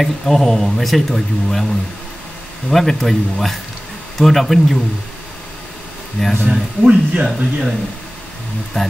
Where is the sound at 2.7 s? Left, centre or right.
Centre.